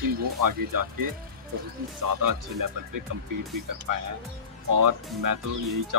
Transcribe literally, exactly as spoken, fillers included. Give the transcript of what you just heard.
लेकिन वो आगे जाके बहुत ही ज़्यादा अच्छे लेवल पे कम्पीट भी कर पाए हैं। और मैं तो यही चाह।